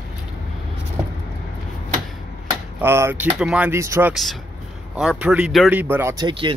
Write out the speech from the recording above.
Keep in mind these trucks are pretty dirty, but I'll take you